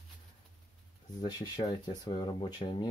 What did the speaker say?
Защищайте свое рабочее место.